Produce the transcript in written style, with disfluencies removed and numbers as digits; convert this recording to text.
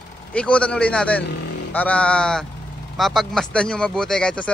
Ikutan ulit natin para mapagmasdan nyo mabuti kahit sa